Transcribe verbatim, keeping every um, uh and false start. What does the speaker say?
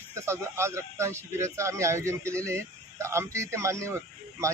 साधून आज रक्तदान शिबिराचं आम्ही आयोजन केलेले आहे. तर आमच्या इथे मान्यवर.